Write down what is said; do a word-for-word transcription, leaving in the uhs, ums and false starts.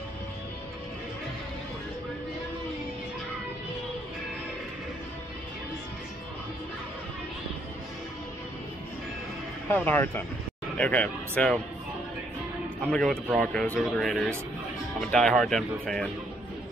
Having a hard time. Okay, so I'm gonna go with the Broncos over the Raiders. I'm a diehard Denver fan.